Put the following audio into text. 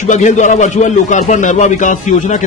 बघेल द्वारा वर्चुअल लोकार्पण नरवा विकास योजना के।